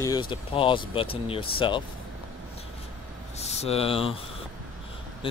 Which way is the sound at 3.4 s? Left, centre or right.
Centre.